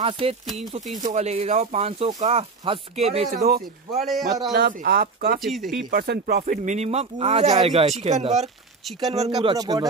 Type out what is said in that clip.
से 300 का लेके जाओ, 500 का हंस के बेच दो, मतलब आपका 50% प्रॉफिट मिनिमम आ जाएगा इसके अंदर। चिकन वर्क का पूरा बॉर्डर।